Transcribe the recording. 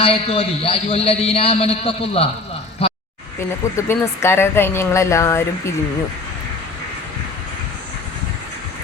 ആയത്ത് ഓതി, യാ അയ്യുഹല്ലദീന ആമനു തഖുല്ലാ. പിന്നെ കുത്തുബി നിസ്കാരമൊക്കെ കഴിഞ്ഞ് ഞങ്ങളെല്ലാവരും പിരിഞ്ഞു.